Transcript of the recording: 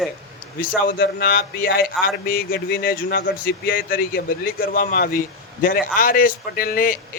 વિસાવદરના PI RB ગઢવીને Junagadh CPI તરીકે બદલી કરવામાં આવી, જ્યારે RS પટેલને.